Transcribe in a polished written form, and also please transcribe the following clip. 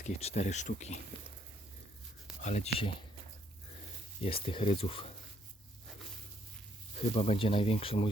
Takie cztery sztuki. Ale dzisiaj jest tych rydzów. Chyba będzie największy mój.